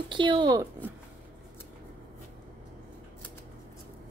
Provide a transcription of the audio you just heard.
Cute.